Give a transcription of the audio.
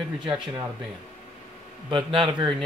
Mid rejection out of band, but not a very